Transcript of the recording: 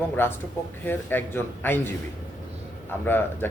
এবং রাষ্ট্রপক্ষের একজন আইনজীবী, আমরা যাকে